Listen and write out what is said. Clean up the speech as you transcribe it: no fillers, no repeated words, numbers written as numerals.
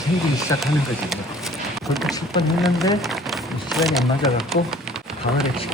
생기기 시작하는 거지. 골프 칠 뻔 했는데 시간이 안 맞아갖고 가을에.